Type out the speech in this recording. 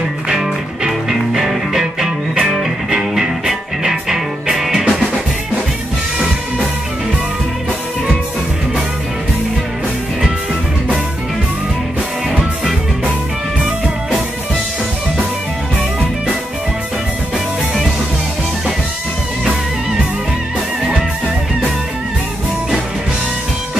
(no speech)